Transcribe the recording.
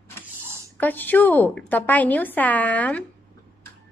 ก็ชู่ต่อไปนิ้ว3